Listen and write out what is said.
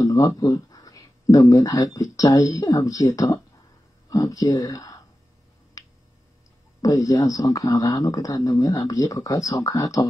មក ព្រោះនៅមានហេតុបច្ច័យអវិជ្ជាតអវិជ្ជាបរិយាសង្ខារានោះ គឺថានៅមានអវិជ្ជាបង្កើតសង្ខារត។